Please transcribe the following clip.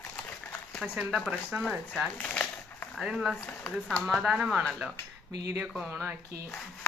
പക്ഷെ എന്താ പ്രശ്നം എന്ന് വെച്ചാൽ അതിനുള്ള ഒരു സമാധാനമാണല്ലോ വീഡിയോ ഒക്കെ ഓണാക്കി.